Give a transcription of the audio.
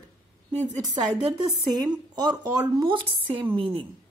Means it's either the same or almost same meaning.